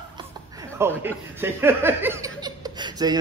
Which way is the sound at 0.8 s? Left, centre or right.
Centre.